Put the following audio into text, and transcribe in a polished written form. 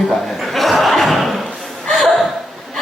다 해.